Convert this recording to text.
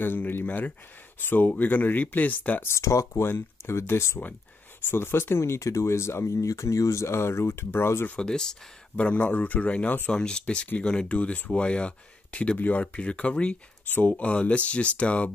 Doesn't really matter. So we're going to replace that stock one with this one. So the first thing we need to do is, I mean, you can use a root browser for this, but I'm not rooted right now, so I'm just basically going to do this via TWRP recovery. So let's just